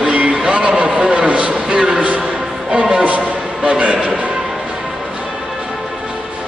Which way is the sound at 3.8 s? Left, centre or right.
Right.